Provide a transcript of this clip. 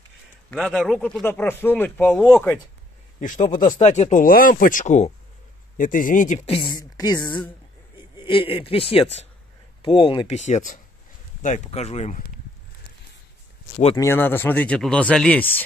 Надо руку туда просунуть по локоть. И чтобы достать эту лампочку, это, извините, писец. Полный писец. Дай покажу им. Вот мне надо, смотрите, туда залезть.